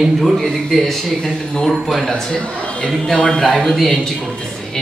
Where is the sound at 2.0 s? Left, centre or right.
Centre.